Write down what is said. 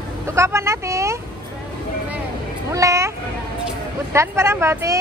Tuku apa nanti? Mulai. Udan para Mbak Ti?